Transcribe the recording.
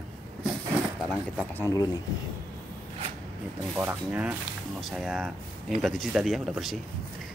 Sekarang kita pasang dulu nih. Ini tengkoraknya mau saya, ini udah dicuci tadi ya, udah bersih.